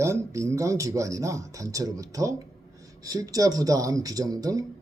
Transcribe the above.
민간기관이나 단체로부터 수익자 부담 규정 등.